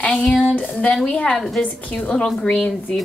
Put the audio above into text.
And then we have this cute little green zebra.